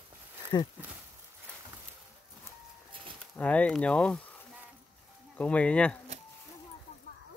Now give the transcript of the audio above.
Đấy, nhổ. Củ mì nha.